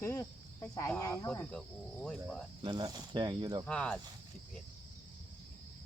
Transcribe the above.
คือไฟฉายใหญ่เฮาน่ะ คนก็โอ้ยบาด นั่นละแจ้งอยู่ดอก 51